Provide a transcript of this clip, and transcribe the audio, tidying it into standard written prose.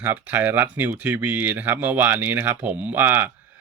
ครับไทยรัฐนิวทีวีนะครับ เมื่อวานนี้นะครับผมว่า